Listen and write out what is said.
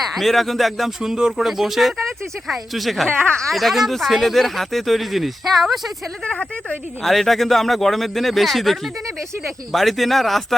মেয়েরা কিন্তু একদম সুন্দর করে বসে সুন্দর করে চুষে খায়। চুষে খায়। হ্যাঁ, আর এটা কিন্তু আরাম পায়। ছেলেদের হাতে তৈরি জিনিস। হ্যাঁ, অবশ্যই ছেলেদের হাতেই তৈরি জিনিস। আর এটা কিন্তু আমরা গরমের দিনে বেশি দেখি। গরমের দিনে বেশি দেখি। বাড়িতে না, রাস্তা।